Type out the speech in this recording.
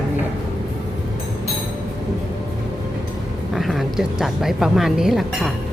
อาหารจะจัดไว้ประมาณนี้แหละค่ะ